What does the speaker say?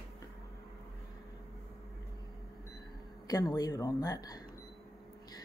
Gonna leave it on that.